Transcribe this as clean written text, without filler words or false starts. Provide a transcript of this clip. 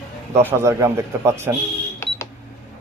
10,000 গ্রাম দেখতে পাচ্ছেন।